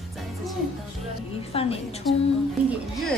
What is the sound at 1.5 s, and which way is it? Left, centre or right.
Speech, left.